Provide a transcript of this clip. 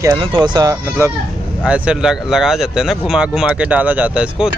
क्या है ना, थोड़ा सा मतलब ऐसे लगा जाता है ना, घुमा घुमा के डाला जाता है इसको।